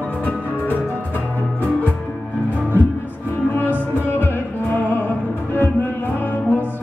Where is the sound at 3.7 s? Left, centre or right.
Left.